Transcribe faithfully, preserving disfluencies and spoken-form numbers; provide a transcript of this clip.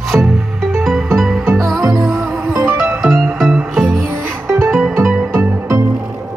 Oh no, yeah, yeah.